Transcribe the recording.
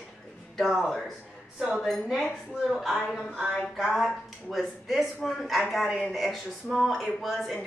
$8. So the next little item I got was this one. I got it in the extra small. It was in